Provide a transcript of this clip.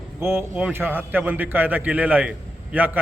गोवंश हत्याबंदी कायदा केलेला आहे. या.